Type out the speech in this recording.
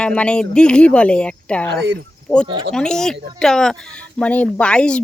মানে দিঘি বলে একটা, অনেকটা মানে 22।